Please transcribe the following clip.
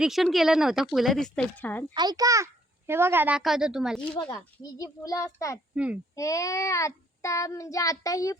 निरीक्षण केलं नव्हतं, फुलं दिसतात छान. ऐका, हे बघा, दाखवतो तुम्हाला. ही बघा, ही जी फुलं असतात, हे आता म्हणजे आता ही.